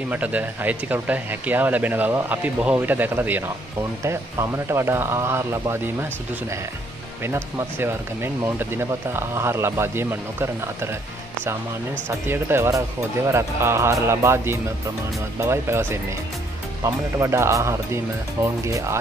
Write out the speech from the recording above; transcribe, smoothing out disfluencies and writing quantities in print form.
දීමටද අයිතිකරුට හැකියාව ලැබෙන බව අපි බොහෝ විට දැකලා තියෙනවා. ඔවුන්ට පමණට වඩා ආහාර ලබා දීම සුදුසු නැහැ. වෙනත් මත්ස්‍ය වර්ග මෙන් මොවුන්ට දිනපතා ආහාර ලබා දීම නොකරන අතර සාමාන්‍යයෙන් සතියකට වරක් හෝ දෙවරක් ආහාර ලබා දීම ප්‍රමාණවත් බවයි පැවසෙන්නේ. පමණට වඩා ආහාර දීම මොවුන්ගේ